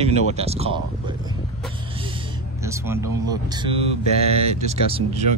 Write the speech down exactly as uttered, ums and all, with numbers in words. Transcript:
Even know what that's called, but this one don't look too bad. Just got some junk.